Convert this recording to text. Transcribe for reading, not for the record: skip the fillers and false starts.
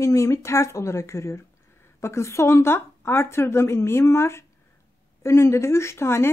İlmeğimi ters olarak örüyorum. Bakın sonda artırdığım ilmeğim var. Önünde de 3 tane.